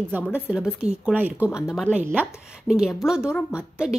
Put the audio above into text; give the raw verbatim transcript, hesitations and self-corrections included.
எக்ஸாமோட சிலபஸ்க்கு ஈக்குவலாக இருக்கும் அந்த மாதிரிலாம் இல்லை. நீங்கள் எவ்வளோ தூரம் மற்ற.